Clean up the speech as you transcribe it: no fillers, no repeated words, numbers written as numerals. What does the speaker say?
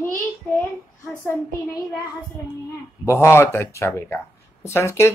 ते हसंती नहीं, वह हंस रहे हैं। बहुत अच्छा बेटा। तो संस्कृत।